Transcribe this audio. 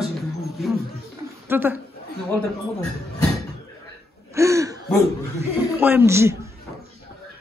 ཏོ་ཏ། OMG.